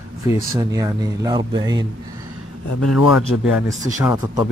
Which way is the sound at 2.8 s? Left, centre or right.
Left.